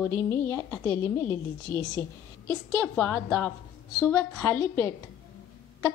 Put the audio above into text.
में या हथेली में ले लीजिए इसे। इसके बाद आप सुबह खाली पेट।